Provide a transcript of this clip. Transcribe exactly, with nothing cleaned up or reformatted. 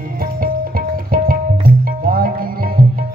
लागी रे।